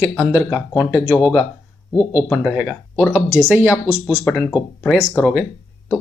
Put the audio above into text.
के अंदर का कॉन्टेक्ट जो होगा वो ओपन रहेगा। और अब जैसे ही आप उस पुश बटन को प्रेस करोगे तो